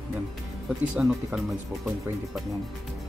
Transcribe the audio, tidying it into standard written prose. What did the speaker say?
Yan. That is a nautical miles po, 0.25 yan.